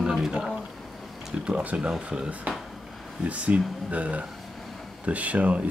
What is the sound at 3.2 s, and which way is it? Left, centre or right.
Speech, right.